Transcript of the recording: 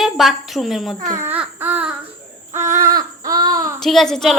বাথরুমের মধ্যে। ঠিক আছে, চলো।